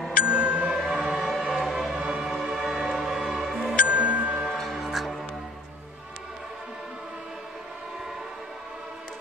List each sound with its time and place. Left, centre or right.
0.3 s music: centre
1.0 s music: centre
2.0 s music: centre
2.2 s music: centre
3.8 s music: right
4.5 s music: centre